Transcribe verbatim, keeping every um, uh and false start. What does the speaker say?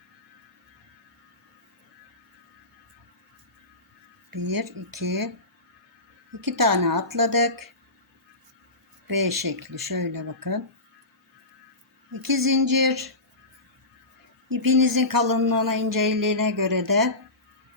Bir, iki, iki tane atladık. V şekli şöyle bakın. İki zincir. İpinizin kalınlığına, inceliğine göre de.